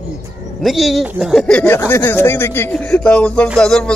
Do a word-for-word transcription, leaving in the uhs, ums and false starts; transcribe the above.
نه کېږي؟ یخني دې څنګه کېږي؟ تا خو سم څادر.